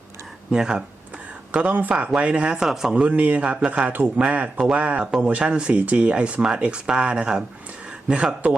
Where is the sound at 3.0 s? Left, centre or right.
Right.